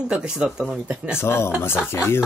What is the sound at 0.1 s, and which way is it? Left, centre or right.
Speech, centre.